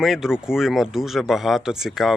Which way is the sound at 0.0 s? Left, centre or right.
Centre.